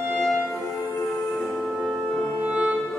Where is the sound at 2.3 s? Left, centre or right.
Centre.